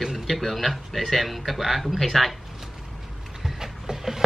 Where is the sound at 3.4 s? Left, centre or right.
Centre.